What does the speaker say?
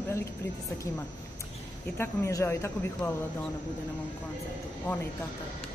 Veliki pritisak ima. I tako mi je žao i tako bih voljela da ona bude na mom koncertu. Ona i tata.